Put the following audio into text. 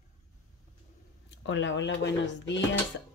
Hola, hola, buenos días.